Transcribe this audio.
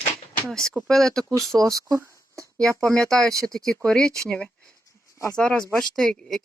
Ось купили таку соску. Я пам'ятаю, що такі коричневі. А зараз, бачите,